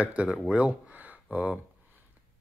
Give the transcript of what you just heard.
That it will.